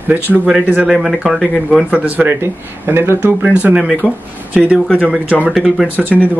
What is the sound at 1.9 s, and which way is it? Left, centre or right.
Speech, right.